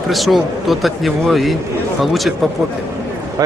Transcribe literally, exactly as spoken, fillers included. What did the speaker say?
Пришел, тот от него и получит по попе.